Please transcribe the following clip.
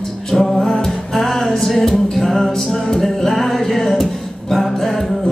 To draw our eyes in, constantly lying about that.